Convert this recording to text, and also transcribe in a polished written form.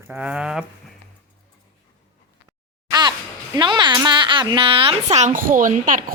ครับ อาบน้องหมามาอาบน้ำสางขนตัด